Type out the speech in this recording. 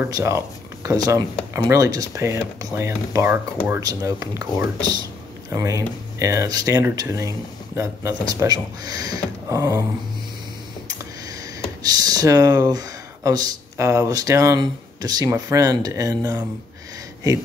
Out because I'm really just playing bar chords and open chords. I mean, and standard tuning, nothing special. So I was down to see my friend, and he